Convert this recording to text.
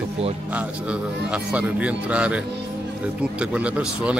A fare rientrare tutte quelle persone.